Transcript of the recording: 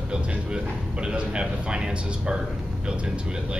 Built into it, but it doesn't have the finances part built into it.